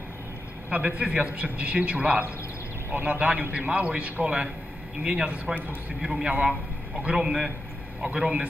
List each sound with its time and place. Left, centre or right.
0.7 s a man's voice: right
2.9 s a man's voice: right
3.2 s a man's voice: right
5.9 s a man's voice: centre
6.2 s a man's voice: right
7.2 s a man's voice: centre
8.0 s a man's voice: right